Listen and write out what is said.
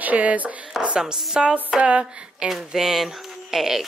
Some salsa, and then eggs.